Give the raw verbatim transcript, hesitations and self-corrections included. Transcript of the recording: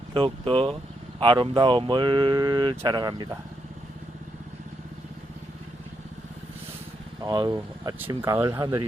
더욱더 아름다움을 자랑합니다. 아유, 아침 가을 하늘이.